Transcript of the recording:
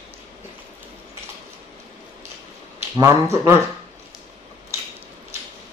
Mantap guys.